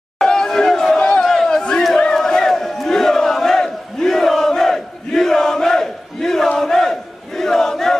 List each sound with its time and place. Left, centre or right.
0.2 s chatter: centre
1.3 s battle cry: centre